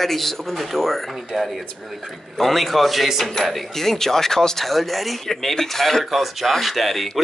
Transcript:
Daddy, just open the door. Only daddy, it's really creepy. Only call Jason daddy. Do you think Josh calls Tyler daddy? Maybe Tyler calls Josh daddy. What